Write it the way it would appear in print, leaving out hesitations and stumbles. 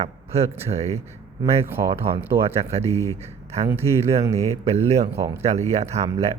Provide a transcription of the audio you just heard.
เพิกเฉยไม่ขอถอนตัวจากคดี ทั้งที่เรื่องนี้เป็นเรื่องของจริยธรรมและ